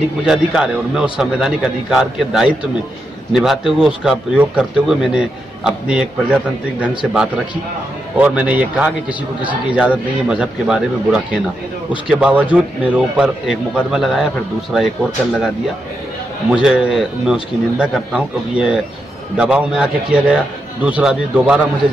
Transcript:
मुझे अधिकार है और मैं उस संवैधानिक अधिकार के दायित्व में निभाते हुए, उसका प्रयोग करते हुए मैंने अपनी एक प्रजातांत्रिक ढंग से बात रखी और मैंने ये कहा कि किसी को किसी की इजाज़त नहीं है मज़हब के बारे में बुरा कहना। उसके बावजूद मेरे ऊपर एक मुकदमा लगाया, फिर दूसरा एक और कल लगा दिया। मैं उसकी निंदा करता हूँ क्योंकि ये दबाव में आके किया गया। दूसरा भी दोबारा मुझे।